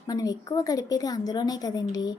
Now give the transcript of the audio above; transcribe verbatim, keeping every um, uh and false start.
మనం ఎక్కువ గడిపేది అందులోనే కదండి.